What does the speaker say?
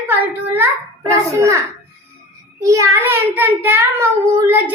పల్లెటూరులో ప్రసన్న. ఇవాళ ఏంటంటే మా ఊళ్ళో.